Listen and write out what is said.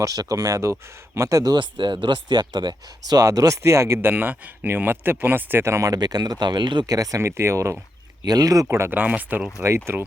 ವರ್ಷಕ್ಕೊಮ್ಮೆ ಅದು ಮತ್ತೆ ದುರಸ್ತಿ ಆಗ್ತದೆ. ಸೊ ಆ ದುರಸ್ತಿ ಆಗಿದ್ದನ್ನು ನೀವು ಮತ್ತೆ ಪುನಶ್ಚೇತನ ಮಾಡಬೇಕಂದ್ರೆ ತಾವೆಲ್ಲರೂ ಕೆರೆ ಸಮಿತಿಯವರು ಎಲ್ಲರೂ ಕೂಡ, ಗ್ರಾಮಸ್ಥರು, ರೈತರು.